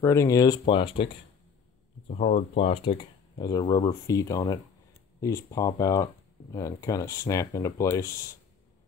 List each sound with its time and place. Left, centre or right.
0.0 s speech: centre